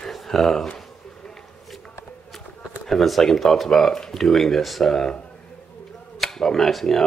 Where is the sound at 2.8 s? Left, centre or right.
Centre.